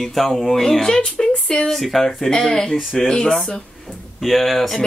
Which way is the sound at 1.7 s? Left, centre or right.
Centre.